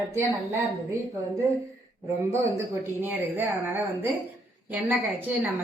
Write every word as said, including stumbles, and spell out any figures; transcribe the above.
அடர்த்தியாக நல்லா இருந்தது. இப்போ வந்து ரொம்ப வந்து கொட்டிக்கினே இருக்குது. அதனால் வந்து எண்ணெய் காய்ச்சி நம்ம.